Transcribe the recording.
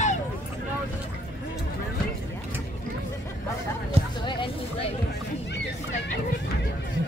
And he's like,